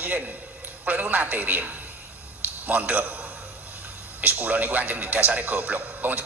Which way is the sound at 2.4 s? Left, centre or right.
Right.